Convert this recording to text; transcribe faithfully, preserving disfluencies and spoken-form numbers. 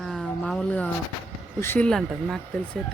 మామూలుగా ఉషిళ్ళు అంటారు నాకు తెలిసి.